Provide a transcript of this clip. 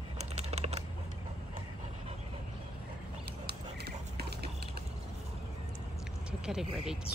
They're getting ready to